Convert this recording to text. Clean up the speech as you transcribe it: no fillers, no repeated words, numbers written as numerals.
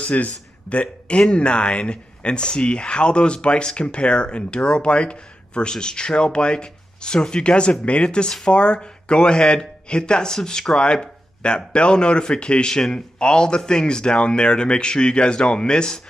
Versus the N9 and see how those bikes compare, enduro bike versus trail bike. So if you guys have made it this far, go ahead, hit that subscribe, that bell notification, all the things down there to make sure you guys don't miss.